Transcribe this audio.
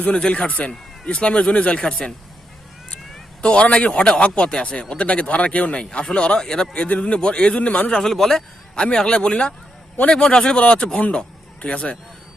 জন্য জেল খাটছেন, ইসলামের জন্য জেল খাটছেন। তো ওরা নাকি হক পথে আছে, ওদের নাকি ধরার কেউ নাই। আসলে ওরা এরা এদের জন্য, এই জন্য মানুষ আসলে বলে, আমি একলাই বলি না, অনেক মানুষ আসলে বলা হচ্ছে ভণ্ড, ঠিক আছে।